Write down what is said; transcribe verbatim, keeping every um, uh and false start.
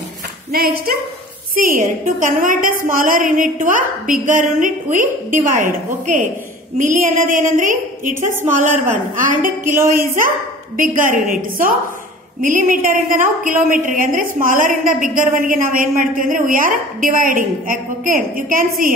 Next, see here, to convert a smaller unit to a bigger unit, we divide. Okay, milli ಅನ್ನೋದೇನಂದ್ರೆ it's a smaller one and kilo is a bigger unit. So millimeter ಇಂದ ನಾವು ಕಿಲೋಮೀಟರ್ಗೆ ಅಂದ್ರೆ smaller ಇಂದ bigger ಒನ್ಗೆ ನಾವು ಏನ್ ಮಾಡ್ತೀವಿ ಅಂದ್ರೆ we are dividing. Okay, you can see.